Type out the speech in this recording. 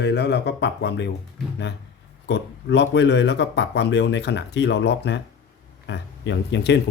แล้วเราก็ปรับความเร็วนะ กดล็อกไว้เลยแล้วก็ปรับความเร็วในขณะที่เราล็อกนะ อ่ะอย่างเช่นผม